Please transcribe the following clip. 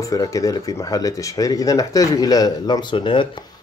كذلك في محلات الشحيري. إذا نحتاج إلى لامسونات.